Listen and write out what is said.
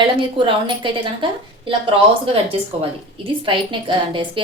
ఒకవేళ మీకు round neck అయితే కనుక ఇలా క్రాస్గా కట్ చేసుకోవాలి. ఇది స్ట్రైట్ నెక్ అంటే స్క్వేర్.